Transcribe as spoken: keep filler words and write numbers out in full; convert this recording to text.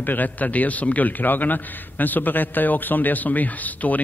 Berättar dels om guldkragarna, men så berättar jag också om det som vi står.